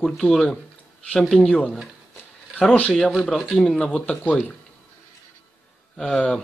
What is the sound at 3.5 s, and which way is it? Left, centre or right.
Speech, centre.